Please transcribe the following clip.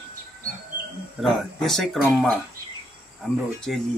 र त्यसै क्रममा हाम्रो चेली।